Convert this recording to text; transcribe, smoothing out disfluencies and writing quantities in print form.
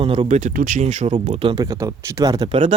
робити ту чи іншу роботу. Наприклад, от четверта передача.